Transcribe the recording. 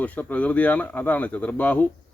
പുരുഷ പ്രകൃതിയാണ്, അതാണ് ചതുർബാഹു.